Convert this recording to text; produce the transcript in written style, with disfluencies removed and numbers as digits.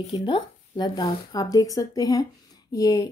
In the Ladakh. आप देख सकते हैं ये।